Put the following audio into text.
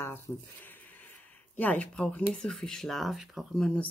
Ja, ich brauche nicht so viel Schlaf. Ich brauche immer nur